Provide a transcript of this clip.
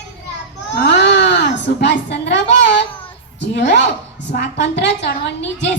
હા, સુભાષચંદ્ર બોઝ, જેઓ સ્વાતંત્ર્ય ચળવળની જે